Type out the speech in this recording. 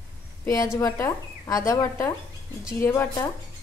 পেঁয়াজ বাটা, আদা বাটা, জিরে বাটা।